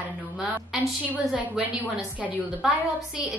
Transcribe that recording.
Adenoma. And she was like, when do you want to schedule the biopsy?